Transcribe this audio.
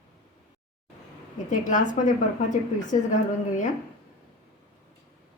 इथे ग्लासमध्ये बर्फाचे पीसेस घालून घेऊया.